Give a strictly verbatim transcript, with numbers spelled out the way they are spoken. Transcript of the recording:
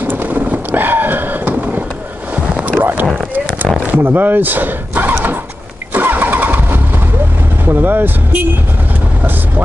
Right, one of those, one of those, a